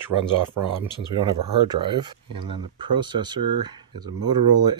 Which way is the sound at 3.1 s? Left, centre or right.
Centre.